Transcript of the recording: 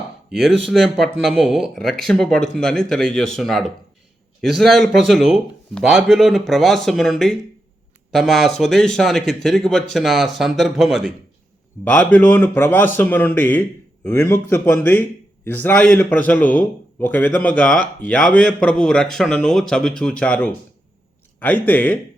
యెరూషలేం పట్టణము రక్షింపబడుతుందని తెలియజేస్తున్నాడు. ఇజ్రాయెల్ ప్రజలు బాబిలోను ప్రవాసము నుండి తమ స్వదేశానికి తిరిగి వచ్చిన సందర్భం అది. బాబిలోను ప్రవాసము నుండి విముక్తి పొంది ఇజ్రాయేల్ ప్రజలు ఒక విధముగా యావే ప్రభువు రక్షణను చవిచూచారు. అయితే